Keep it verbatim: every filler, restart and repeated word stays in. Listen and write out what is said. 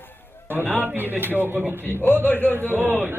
Napijmy się o kobiety. O, dość, dość, dość. Oj.